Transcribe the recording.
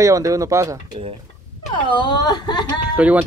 Donde uno pasa. Sí. Oh. Pero yo.